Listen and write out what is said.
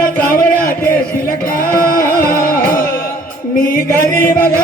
चावड्या देशील का? मी गरीब.